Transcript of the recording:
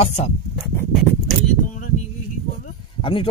আচ্ছা। আপনি।